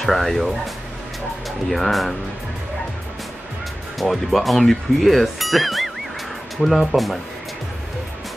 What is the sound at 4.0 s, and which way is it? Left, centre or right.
Speech, centre.